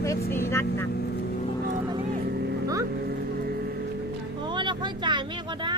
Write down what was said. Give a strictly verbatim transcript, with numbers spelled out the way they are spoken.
FC นัดนะ ฮะ โอ้แล้วค่อยจ่ายแม่ก็ได้